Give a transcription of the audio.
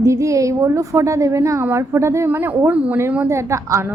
দিদি এই বললো ফোঁটা দেবে না, আমার ফোঁটা দেবে, মানে ওর মনের মধ্যে একটা আনন্দ।